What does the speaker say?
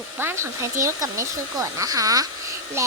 บ้านของทันจิโร่กับเนซึโกะนะคะ และ